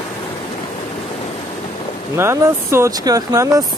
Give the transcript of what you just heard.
На носочках, на.